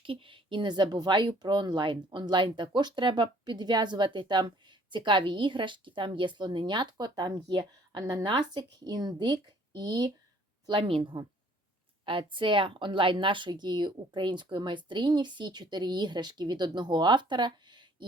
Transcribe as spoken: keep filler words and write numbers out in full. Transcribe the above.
І не забуваю про онлайн. Онлайн також треба підв'язувати, там цікаві іграшки, там є слоненятко, там є ананасик, індик і фламінго. Це онлайн нашої української майстрині, всі чотири іграшки від одного автора.